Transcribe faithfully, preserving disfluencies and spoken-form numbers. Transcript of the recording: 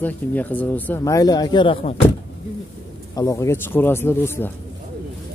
Kimga qiziq bo'lsa, mayli aka, rahmat. Aloqaga chiqaverasizlar do'stlar.